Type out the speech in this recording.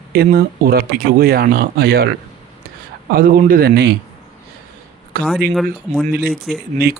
എന്ന് ഉറപ്പിക്കുകയാണ് അയാൾ. അതുകൊണ്ട് തന്നെ കാര്യങ്ങൾ മുന്നിലേക്ക് നീക്കും.